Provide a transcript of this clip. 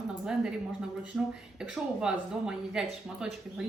Можна в блендері, можна вручну. Якщо у вас вдома їдять шматочки.